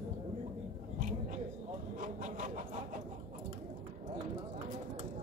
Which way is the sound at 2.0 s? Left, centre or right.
Right.